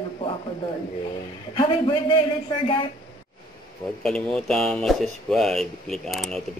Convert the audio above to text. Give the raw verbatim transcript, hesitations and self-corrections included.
Po ako doon. Yun. Happy birthday ulit, Sir Gary. Huwag kalimutan mag-subscribe, click ang notification.